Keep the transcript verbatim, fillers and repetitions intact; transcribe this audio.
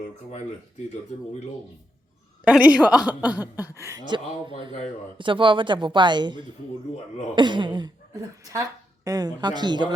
ดเข้าไปเลยตีรถจะลงที่โล่ง อันนี้บ่ เอาเอาไปไกลว่ะ เฉพาะว่าจะบ่ไป ไม่จะพูดด้วนหรอก ชัก เออเฮาขี่กับ